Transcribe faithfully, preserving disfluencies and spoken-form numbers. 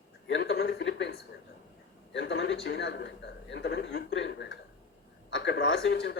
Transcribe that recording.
ఎంతమంది ఫిలిప్పైన్స్ పోయింటారు, ఎంతమంది చైనాకు పోయింటారు, ఎంతమంది యూక్రెయిన్ పోయింటారు. అక్కడ రాసి వచ్చిన.